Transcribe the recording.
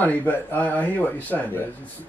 But I hear what you're saying. But it's